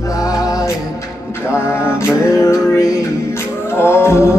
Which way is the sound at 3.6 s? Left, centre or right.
Left.